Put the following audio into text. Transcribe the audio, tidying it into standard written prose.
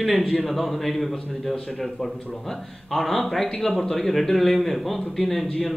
59 GN தான் வந்து 95% devastated ஃபால்ட்னு சொல்லுவாங்க. ஆனால் ப்ராக்டிக்கலாக பொறுத்த வரைக்கும் ரெண்டு ரிலேயுமே இருக்கும். 59 GN.